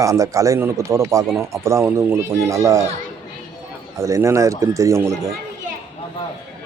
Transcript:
அந்த கலை நுணுக்கத்தோடு பார்க்கணும். அப்போ தான் வந்து உங்களுக்கு கொஞ்சம் நல்லா அதில் என்னென்ன இருக்குதுன்னு தெரியும் உங்களுக்கு.